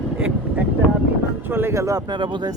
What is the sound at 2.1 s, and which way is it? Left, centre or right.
Speech, right.